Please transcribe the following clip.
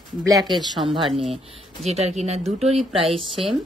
ব্ল্যাকের সম্ভার নিয়ে, যেটার কিনা দুটোরই প্রাইস সেম।